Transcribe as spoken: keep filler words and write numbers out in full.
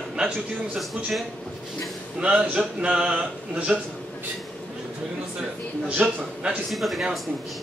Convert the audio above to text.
Значи отиваме с куче на, жът, на, на жътва. На жътва. Значи сипата няма снимки.